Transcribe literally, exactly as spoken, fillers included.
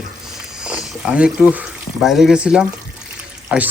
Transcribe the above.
আমি একটু বাইরে গেছিলাম।